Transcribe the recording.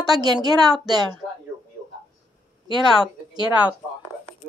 Again, get out there. Get out. Get out.